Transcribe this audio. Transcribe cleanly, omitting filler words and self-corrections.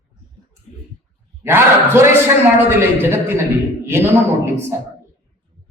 ಯಾರು ಅಬ್ಸರ್ವೇಷನ್ ಮಾಡೋದಿಲ್ಲ ಈ ಜಗತ್ತಿನಲ್ಲಿ ಏನನ್ನೂ ನೋಡ್ಲಿಕ್ಕೆ ಸಾಧ್ಯ.